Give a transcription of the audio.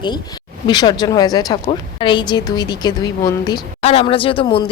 আগেই বিসর্জন হয়ে যায় ঠাকুর। আর এই যে দুই দিকে দুই মন্দির, আর আমরা যেহেতু মন্দির